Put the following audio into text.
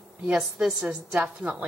Yes, this is definitely